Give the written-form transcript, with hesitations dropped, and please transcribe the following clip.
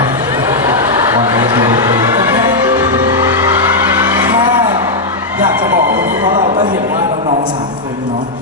One แค่อยากจะบอกตรงนี้เพราะเราก็เห็นว่าน้องๆสามคนเนาะ